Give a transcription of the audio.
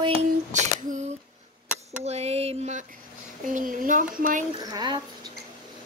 Going to play not Minecraft.